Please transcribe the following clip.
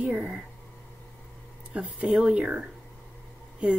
Fear of failure.